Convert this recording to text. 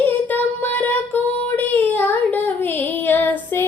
ತಮ್ಮರ ಕೂಡಿ ಅಡವಿಯ.